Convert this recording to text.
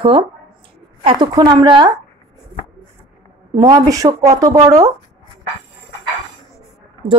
এতক্ষণ আমরা মহাবিশ্ব কত বড়।